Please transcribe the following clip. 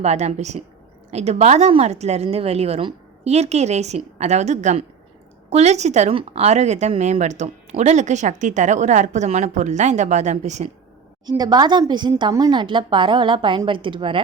பாதாம் பிசின். இது பாதாம் மரத்திலிருந்து வெளிவரும் இயற்கை ரேசின், அதாவது கம். குளிர்ச்சி தரும், ஆரோக்கியத்தை மேம்படுத்தும், உடலுக்கு சக்தி தர ஒரு அற்புதமான பொருள் தான் இந்த பாதாம் பிசின். இந்த பாதாம் பிசின் தமிழ்நாட்டில் பரவலாக பயன்படுத்திட்டு வர.